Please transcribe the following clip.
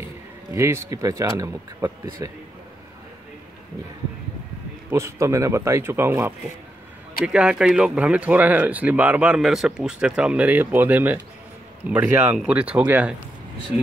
यही इसकी पहचान है मुख्य पत्ती से। पुष्प तो मैंने बता ही चुका हूँ आपको कि क्या है, कई लोग भ्रमित हो रहे हैं, इसलिए बार बार मेरे से पूछते थे। अब मेरे ये पौधे में बढ़िया अंकुरित हो गया है, इसलिए।